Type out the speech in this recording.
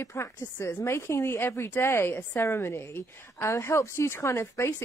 Practices, making the everyday a ceremony, helps you to kind of basically